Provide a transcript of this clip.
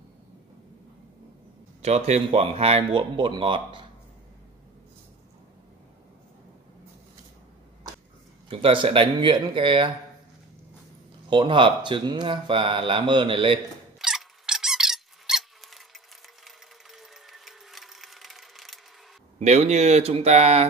Cho thêm khoảng 2 muỗng bột ngọt. Chúng ta sẽ đánh nhuyễn cái hỗn hợp trứng và lá mơ này lên. Nếu như chúng ta